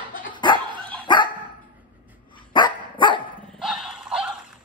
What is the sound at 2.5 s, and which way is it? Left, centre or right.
Dog, centre.